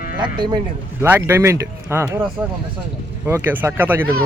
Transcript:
Black diamond ಇದು. Black diamond, ಹಾಂ. 3 ಹಸ, ಒಂದು ಹಸ ಇದೆ. ಓಕೆ, ಸಖತ್ತಾಗಿದೆ ಬ್ರೋ.